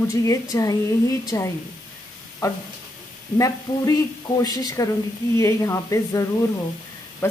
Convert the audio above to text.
मुझे ये चाहिए ही चाहिए और मैं पूरी कोशिश करूँगी कि ये यहाँ पे ज़रूर हो। बस।